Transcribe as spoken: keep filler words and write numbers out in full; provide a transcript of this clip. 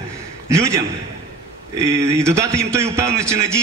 Людям і, і додати їм тої впевненості, надії.